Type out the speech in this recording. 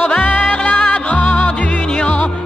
Vers la grande union.